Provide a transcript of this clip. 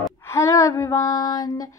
Hello everyone.